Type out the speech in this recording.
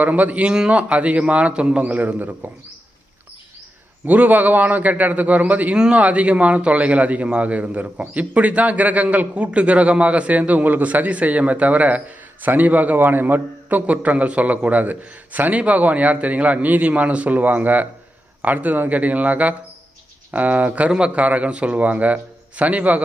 வரும்போது இன்னும் அதிகமான துன்பங்கள் இருந்திருக்கும். குரு பகவானும் கெட்ட இடத்துக்கு வரும்போது இன்னும் அதிகமான தொல்லைகள் அதிகமாக இருந்திருக்கும். இப்படி தான் கிரகங்கள் கூட்டு கிரகமாக சேர்ந்து உங்களுக்கு சதி செய்யுமே தவிர சனி பகவானை மட்டும் குற்றங்கள் சொல்லக்கூடாது. சனி பகவான் யார் தெரியுங்களா? நீதிமான்னு சொல்லுவாங்க. அடுத்தது வந்து கேட்டிங்கன்னாக்கா கர்மக்காரகன்னு சொல்லுவாங்க. சனி.